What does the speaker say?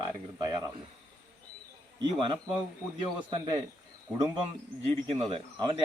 ആരെങ്കിലും തയ്യാറാവില്ല. ഈ വനംവകുപ്പ് ഉദ്യോഗസ്ഥന്റെ കുടുംബം ജീവിക്കുന്നത് അവന്റെ